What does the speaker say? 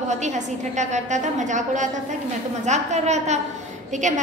बहुत ही हंसी ठट्टा करता था, मजाक उड़ाता था कि मैं तो मजाक कर रहा था, ठीक है। मैं।